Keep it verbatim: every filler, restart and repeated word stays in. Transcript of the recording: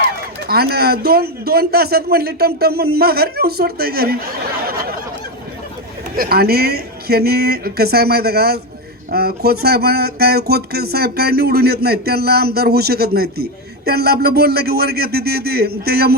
आणि दोन दोन तासात म्हणले टमटम म्हणून माघारी नेऊन सोडतंय घरी. आणि ह्यांनी कसं आहे माहिती आहे का, अं, खोत साहेब काय, खोत साहेब काय निवडून येत नाहीत, त्यांना आमदार होऊ शकत नाही ती. त्यांना आपलं बोललं की वर घेते ते ते त्याच्यामुळे.